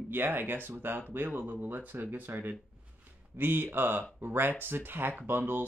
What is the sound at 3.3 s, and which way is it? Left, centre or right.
Speech, right.